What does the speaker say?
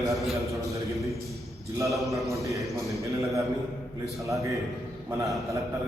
గారిని కలుసుకోవడం జరిగింది. జిల్లాలో ఉన్నటువంటి 5 మంది ఎమ్మెల్యేల గారిని ప్లస్ అలాగే మన కలెక్టర్.